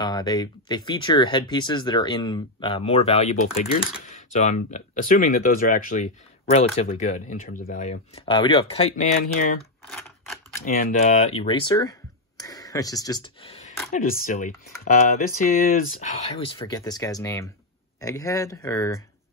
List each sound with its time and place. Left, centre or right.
0.0 s speech: centre
9.2 s speech: left
9.8 s typewriter: centre
10.6 s speech: left; by 18.9 s centre